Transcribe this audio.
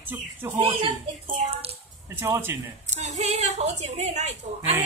足好种。会拖。足好种的。嗯，彼个好种，彼哪会拖？啊，